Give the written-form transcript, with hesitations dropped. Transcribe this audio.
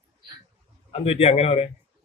എന്ത് പറ്റി അങ്ങനെ പറയാ?